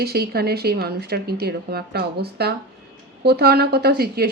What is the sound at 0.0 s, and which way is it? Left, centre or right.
Speech, right.